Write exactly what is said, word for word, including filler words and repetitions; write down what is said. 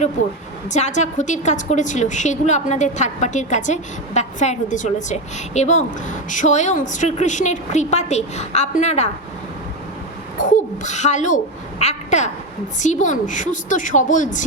ওপর যা যা ক্ষতির কাজ করেছিল সেগুলো আপনাদের থার্ড পার্টির কাছে ব্যাকফায়ার হতে চলেছে এবং স্বয়ং শ্রীকৃষ্ণের কৃপাতে আপনারা খুব ভালো একটা জীবন, সুস্থ সবল।